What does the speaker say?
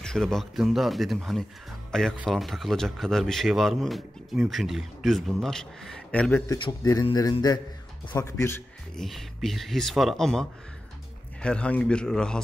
Şöyle baktığımda dedim hani ayak falan takılacak kadar bir şey var mı? Mümkün değil. Düz bunlar. Elbette çok derinlerinde ufak bir his var ama herhangi bir rahatsızlık.